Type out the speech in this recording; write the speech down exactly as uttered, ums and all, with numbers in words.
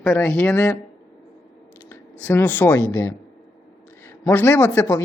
Перегини синусоїди. Можливо, це пов'язано.